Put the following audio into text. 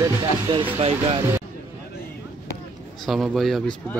सामा भाई अब इस पर।